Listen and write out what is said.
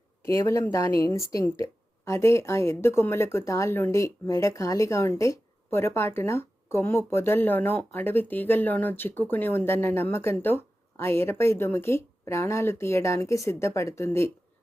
కేవలం దాని ఇన్స్టింక్ట్. అదే ఆ ఎద్దు కొమ్ములకు తాళ్ళుండి మెడ ఖాళీగా ఉంటే పొరపాటున కొమ్ము పొదల్లోనో అడవి తీగల్లోనో చిక్కుకుని ఉందన్న నమ్మకంతో ఆ ఎరపై దుమికి ప్రాణాలు తీయడానికి సిద్ధపడుతుంది.